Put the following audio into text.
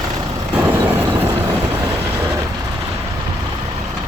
(no speech)